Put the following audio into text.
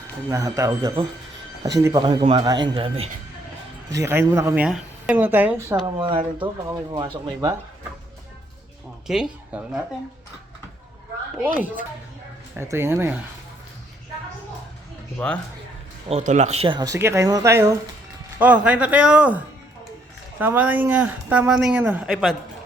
Nakatawag ako. Kasi hindi pa kami kumakain, grabe. Kasi kain muna kami ha. Kain muna tayo, sara muna natin to. Baka may pumasok na iba. Okay, sara natin. Uy! Ito yung ano yan. Diba? Auto lock siya. O, sige, kain muna tayo. Oh, kain na kayo. Tama na yung ano, iPad.